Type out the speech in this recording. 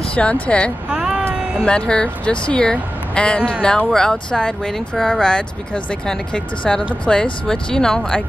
Shontae. Hi. I met her just here, and now we're outside waiting for our rides because they kind of kicked us out of the place, which, you know, I